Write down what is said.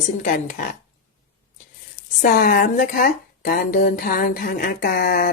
เช่นกันค่ะ 3. นะคะ การเดินทางทางอากาศ